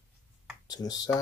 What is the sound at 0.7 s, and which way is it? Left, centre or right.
Speech, centre.